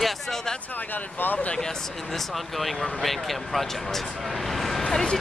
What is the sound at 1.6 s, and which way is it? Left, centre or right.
Speech, centre.